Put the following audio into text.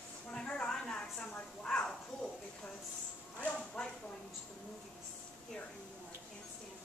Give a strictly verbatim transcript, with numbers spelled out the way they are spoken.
When I heard IMAX, I'm like, wow, cool, because I don't like going to the movies here anymore. I can't stand.